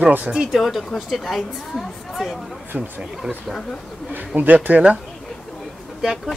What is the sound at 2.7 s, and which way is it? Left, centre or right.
Speech, right.